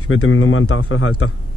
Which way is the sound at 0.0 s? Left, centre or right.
Left.